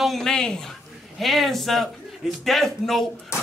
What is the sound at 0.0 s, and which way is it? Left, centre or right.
Speech, centre.